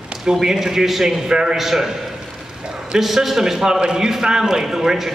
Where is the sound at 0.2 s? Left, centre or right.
Centre.